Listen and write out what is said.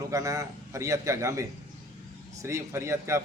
તાલુકાના ફરિયાદકા ગામે શ્રી ફરિયાદકા.